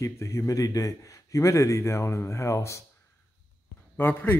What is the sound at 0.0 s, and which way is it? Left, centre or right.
A man's voice, left.